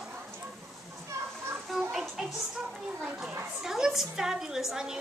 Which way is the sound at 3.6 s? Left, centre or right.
Centre.